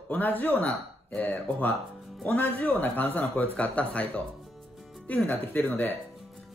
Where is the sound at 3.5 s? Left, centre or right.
Left.